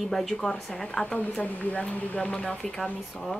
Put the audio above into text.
Baju korset atau bisa dibilang juga Munafi kamisol.